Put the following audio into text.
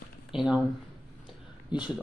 You know, you should.